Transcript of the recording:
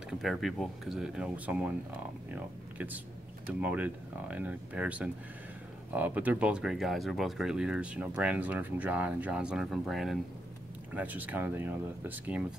To compare people because someone gets demoted in a comparison. But they're both great guys. They're both great leaders. Brandon's learning from John, and John's learning from Brandon. And that's just kind of the scheme of